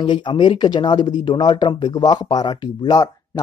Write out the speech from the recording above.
அமெரிக்க ஜனாதிபதி Donald Trump வெகுவாக பாராட்டியுள்ளார்.